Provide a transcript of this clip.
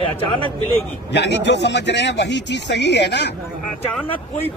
अचानक मिलेगी। यानी जो समझ रहे हैं वही चीज सही है ना? अचानक कोई।